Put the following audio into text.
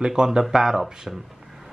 Click on the pair option.